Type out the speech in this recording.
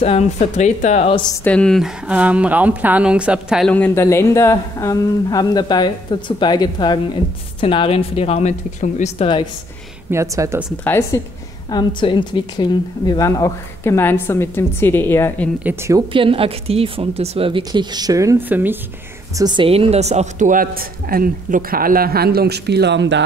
Vertreter aus den Raumplanungsabteilungen der Länder haben dazu beigetragen, Szenarien für die Raumentwicklung Österreichs im Jahr 2030 zu entwickeln. Wir waren auch gemeinsam mit dem CDR in Äthiopien aktiv und es war wirklich schön für mich zu sehen, dass auch dort ein lokaler Handlungsspielraum da